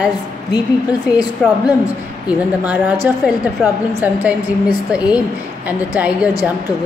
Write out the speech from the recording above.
As we people face problems, even the Maharaja felt the problem. Sometimes he missed the aim and the tiger jumped over.